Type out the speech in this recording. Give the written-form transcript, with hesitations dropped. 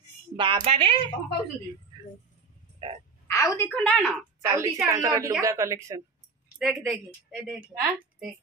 ବାବାରେ। କଣ କହୁଛନ୍ତି? ଆଉ ଦି ଖଣ୍ଡ ଆଣ, ଆଉ ଦିଟା ଆଣ। ଚାଲିଛି ତାଙ୍କର ଲୁଗା କଲେକ୍ସନ। ଦେଖ ଦେଖ, ଏ ଦେଖ। ଆଁ? ଦେଖ।